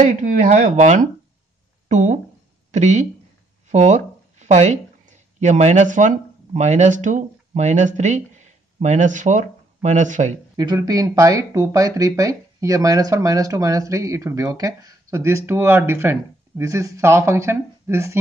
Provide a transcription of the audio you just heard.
It will have a 1, 2, 3, 4, 5, here minus 1, minus 2, minus 3, minus 4, minus 5. It will be in pi, 2 pi, 3 pi. Here minus 1, minus 2, minus 3, it will be okay. So these two are different. This is saw function, this is